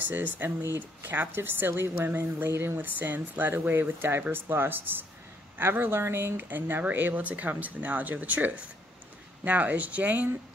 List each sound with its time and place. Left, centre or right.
0.1 s speech: right
2.8 s speech: right